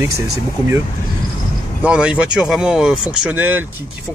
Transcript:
C'est beaucoup mieux. Non, on a une voiture vraiment fonctionnelle qui fonctionne.